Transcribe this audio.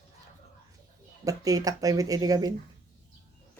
Batitak pa met idi gamin.